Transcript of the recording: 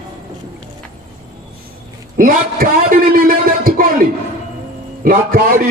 నా కాడిని మీ మీద ఎత్తుకోండి, నా కాడి.